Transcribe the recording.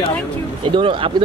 Thank you. ये दोनों आपके।